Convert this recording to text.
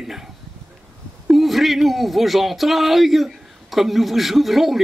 Ouvrez-nous vos entrailles comme nous vous ouvrons.